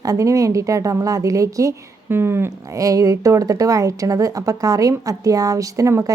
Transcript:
അതിന് വേണ്ടിയിട്ടാട്ടോ നമ്മൾ അതിലേക്ക് ഇട്ട് കൊടുത്തിട്ട് വഴറ്റണത്. അപ്പോൾ കറിയും അത്യാവശ്യത്തിന് നമുക്ക്.